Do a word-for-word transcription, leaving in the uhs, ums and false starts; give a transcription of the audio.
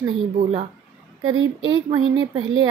नहीं बोला। करीब एक महीने पहले।